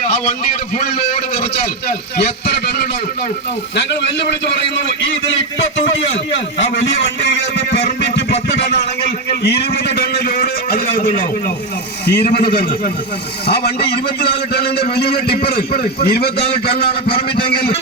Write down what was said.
ആ വണ്ടിയുടെ full load നിറച്ചാൽ എത്ര ടണ്ണുണ്ടാവും? ഞങ്ങൾ വെല്ലുവിളിച്ച് പറയുന്നു, ഈ ഇതിൽ ഇപ്പൊ തൂക്കിയാൽ ആ വലിയ വണ്ടിക്കകത്ത് പെർമിറ്റ് 10 ടണ്ണാണെങ്കിൽ 20 ടണ്ണ് ലോഡ് അതിനകത്തുണ്ടാവും. 20 ടണ്ണ്. ആ വണ്ടി 24 ടണ്ണിന്റെ വലിയ ടിപ്പർ 24 ടണ്ണാണ് പെർമിറ്റ് എങ്കിൽ.